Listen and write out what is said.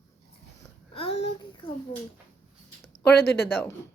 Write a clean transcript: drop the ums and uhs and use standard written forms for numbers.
আমি কি খাবো? করে দুইটা দাও।